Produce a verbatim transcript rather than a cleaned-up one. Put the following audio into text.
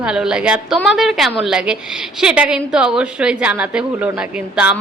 ভালো লাগে। আর তোমাদের কেমন লাগে সেটা কিন্তু অবশ্যই জানাতে ভুলো না কিন্তু।